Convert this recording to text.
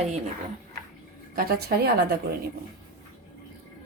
ছাড়িয়ে নিব, কাটা ছাড়িয়ে আলাদা করে নিব।